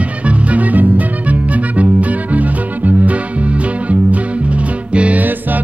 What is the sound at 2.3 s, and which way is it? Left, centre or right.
Music, right.